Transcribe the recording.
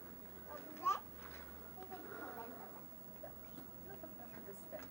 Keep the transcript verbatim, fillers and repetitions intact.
Dobrze? Dobrze. No to proszę występu.